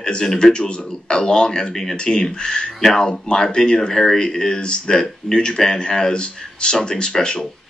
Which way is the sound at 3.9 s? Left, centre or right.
Centre.